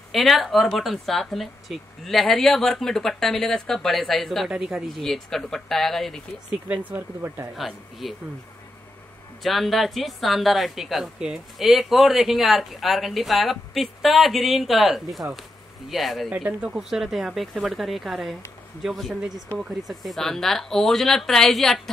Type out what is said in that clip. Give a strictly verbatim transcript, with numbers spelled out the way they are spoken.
Inner और bottom साथ में। ठीक। लहरिया वर्क में दुपट्टा मिलेगा इसका बड़े साइज का। दुपट्टा दिखा दीजिए। ये इसका दुपट्टा आएगा, ये देखिए सीक्वेंस वर्क दुपट्टा है। हाँ जी, ये जानदार चीज, शानदार आर्टिकल। ओके। एक और देखेंगे आर आरगंडी पे आएगा पिस्ता ग्रीन कलर। दिखाओ। ये आएगा, पैटर्न तो खूबसूरत है, यहाँ पे एक से बढ़कर एक आ रहे हैं, जो पसंद है जिसको वो खरीद सकते हैं। शानदार ओरिजिनल प्राइस ही।